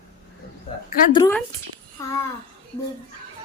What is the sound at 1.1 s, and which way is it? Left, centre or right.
Speech, centre.